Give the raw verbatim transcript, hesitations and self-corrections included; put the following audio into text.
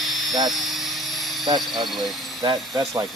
That's, that's ugly. That, that's like